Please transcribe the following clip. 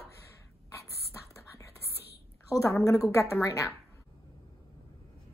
And stuff them under the seat. Hold on, I'm gonna go get them right now.